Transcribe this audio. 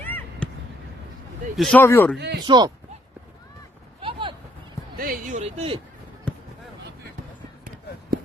Пішов, Юр, пішов. Йди, Юра, йди.